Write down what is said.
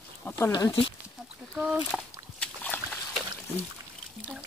اطلع انت.